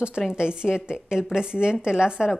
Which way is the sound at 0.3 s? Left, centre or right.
Right.